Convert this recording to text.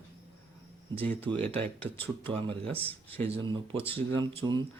যেহেতু এটা একটা ছোট্ট আমের গাছ, সেই জন্য 25 গ্রাম চুন।